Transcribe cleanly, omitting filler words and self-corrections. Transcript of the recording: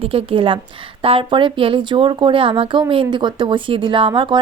দিকে গেলাম। তারপরে পিয়ালি জোর করে আমাকেও মেহেন্দি করতে বসিয়ে দিল। আমার।